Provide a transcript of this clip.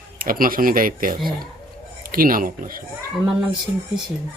আপনার স্বামী দায়িত্বে আছে? হ্যাঁ। কি নাম আপনার স্বামী? আমার নাম শিল্পী সিং।